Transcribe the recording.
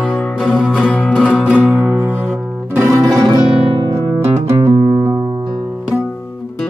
(no speech)